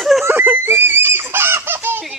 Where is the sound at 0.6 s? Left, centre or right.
Right.